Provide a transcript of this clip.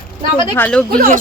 খুব ভালো।